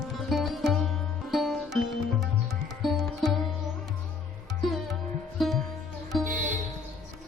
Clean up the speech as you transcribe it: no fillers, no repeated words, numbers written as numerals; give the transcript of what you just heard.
(no speech)